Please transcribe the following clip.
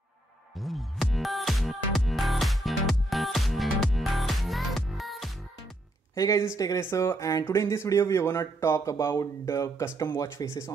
Hey guys, it's TechRacer, and today in this video we are gonna talk about the custom watch faces.